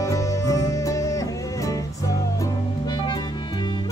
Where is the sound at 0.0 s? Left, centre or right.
Centre.